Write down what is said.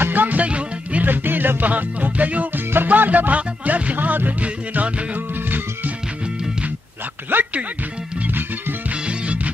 Akkam tayyuu irratti lafaa ugayyuu torbaan 2 jaarsi haa ga'ee naannoo. Lakki lakki.